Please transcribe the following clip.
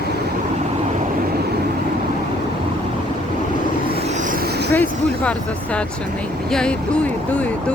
Весь бульвар засаджений. Я йду, йду, йду.